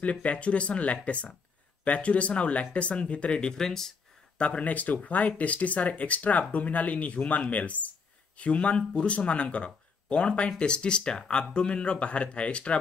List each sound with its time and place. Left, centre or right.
0.0 s speech: left; by 3.9 s centre
4.4 s speech: left